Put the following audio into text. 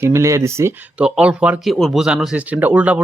মিলিয়ে দিছি। তো অল্প আর কি ওর বোঝানোর সিস্টেমটা উল্টা।